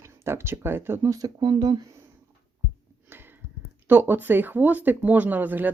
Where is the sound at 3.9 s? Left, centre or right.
Right.